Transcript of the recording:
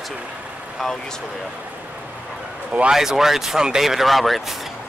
To how useful they are. Wise words from David Roberts.